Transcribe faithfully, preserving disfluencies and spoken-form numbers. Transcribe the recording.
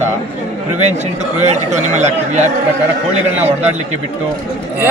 Prevention to Cruelty to Animal Act, ಈ act ಪ್ರಕಾರ ಕೋಳಿಗಳನ್ನ ಹೊಡೆದಾಡಲಿಕ್ಕೆ ಬಿಟ್ಟು.